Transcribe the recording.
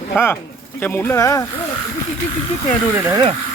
ฮะแค่หมุนนะนะ เนี่ยดูเลยนะเนี่ย